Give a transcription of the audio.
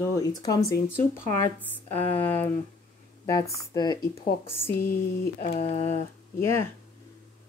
So it comes in two parts. That's the epoxy, yeah.